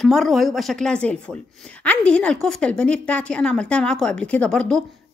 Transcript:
وهيبقى شكلها زي الفل. عندي هنا الكفتة البانيه بتاعتي، أنا عملتها معاكم قبل كده برضو.